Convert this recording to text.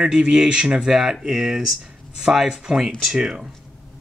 Deviation of that is 5.2.